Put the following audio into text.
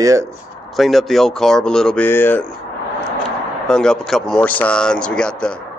Cleaned up the old carb a little bit. Hung up a couple more signs. We got the